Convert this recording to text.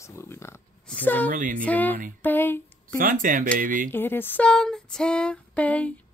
Absolutely not. Because I'm really in need of money. Baby. Suntan, baby. It is suntan, baby.